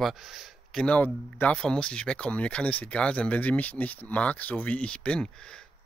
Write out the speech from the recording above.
Aber genau davon muss ich wegkommen. Mir kann es egal sein, wenn sie mich nicht mag, so wie ich bin.